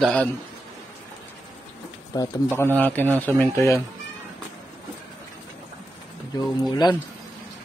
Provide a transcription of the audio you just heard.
Daan. Tatambakan na natin ng semento yan. Medyo umuulan.